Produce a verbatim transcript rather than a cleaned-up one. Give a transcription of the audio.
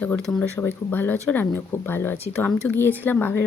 আশা করি তোমরা সবাই খুব ভালো আছো আর আমিও খুব ভালো আছি। তো আমি তো গিয়েছিলাম বাপের।